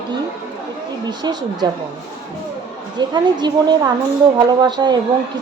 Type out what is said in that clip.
এটি একটি বিশেষ উদযাপন, যেখানে জীবনের আনন্দ, ভালোবাসা এবং।